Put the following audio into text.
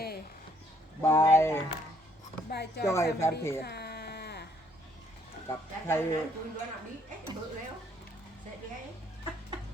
บาย บายจอยแฟนเพจ ค่ะ กับไทย เสร็จแล้ว.